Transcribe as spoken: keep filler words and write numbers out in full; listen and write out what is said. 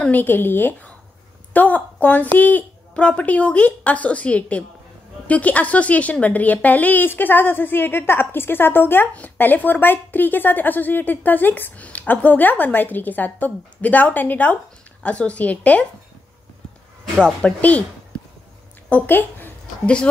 करने के लिए तो कौन सी प्रॉपर्टी होगी? एसोसिएटिव, क्योंकि एसोसिएशन बन रही है। पहले इसके साथ एसोसिएटेड था, अब किसके साथ हो गया? पहले four by three के साथ एसोसिएटेड था सिक्स, अब हो गया one by three के साथ। तो without any doubt associative property. Okay, this.